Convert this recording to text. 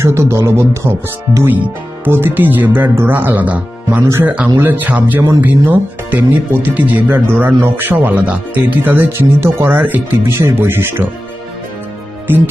দলবদ্ধ অবস্থা। 2. প্রতিটি জেব্রার ডোরা আলাদা। মানুষের আঙুলের ছাপ যেমন ভিন্ন, তেমনি প্রতিটি জেব্রার ডোরার নকশাও আলাদা। এটি তাদের চিহ্নিত করার একটি বিশেষ বৈশিষ্ট্য। তিনটি।